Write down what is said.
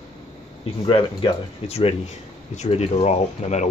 You can grab it and go. It's ready. It's ready to roll no matter